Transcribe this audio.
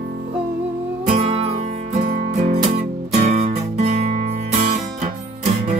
Oh.